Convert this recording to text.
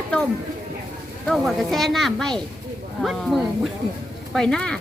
ต้ม ต้มก่อนก็แช่น้ำไว้ หมดมื้อ ข่อยหน้า